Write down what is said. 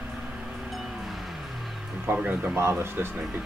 I'm probably going to demolish this nigga.